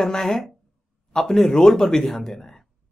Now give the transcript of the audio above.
करना है, अपने रोल पर भी ध्यान देना है।